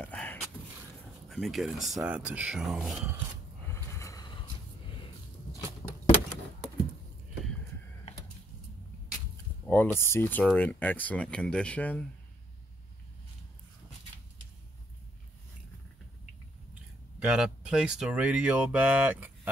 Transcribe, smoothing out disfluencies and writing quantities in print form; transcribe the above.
Let me get inside to show. All the seats are in excellent condition. Gotta place the radio back.